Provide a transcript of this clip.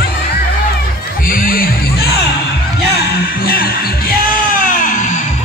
Ya, ya, ya, ya.